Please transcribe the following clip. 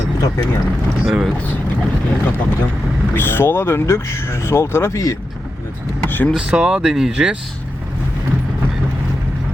Bu taraf yani. Evet. Yeni kapakacağım. Sola döndük. Sol taraf iyi. Evet. Şimdi sağa deneyeceğiz.